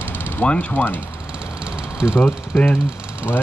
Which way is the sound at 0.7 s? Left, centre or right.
Left.